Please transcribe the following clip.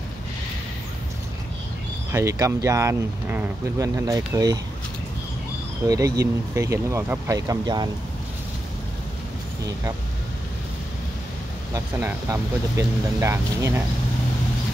ไผ่กำยาน เพื่อนๆท่านใดเคยได้ยินเคยเห็นหรือเปล่าครับไผ่กำยาน นี่ครับ ลักษณะลำก็จะเป็นด่างๆอย่างนี้นะ